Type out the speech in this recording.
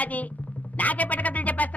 అది నాకే పెట్టకథలు చెప్పేస్తా.